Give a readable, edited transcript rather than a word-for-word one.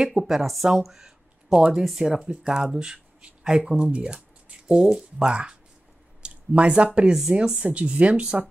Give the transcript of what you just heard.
Recuperação podem ser aplicados à economia. Oba! Mas a presença de Vênus.